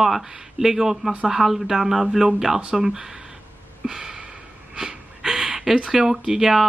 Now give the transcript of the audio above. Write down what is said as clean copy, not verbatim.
Bara lägger upp massa halvdana vloggar som är tråkiga.